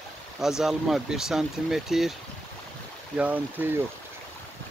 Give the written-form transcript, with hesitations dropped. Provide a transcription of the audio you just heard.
Azalma 1 santimetr, yağıntı yoxdur.